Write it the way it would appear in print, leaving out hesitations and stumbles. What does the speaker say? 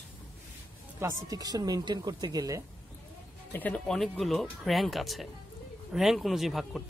Classification maintain করতে গেলে এখানে অনেকগুলো র্যাঙ্ক আছে, র্যাঙ্ক অনুযায়ী ভাগ করতে।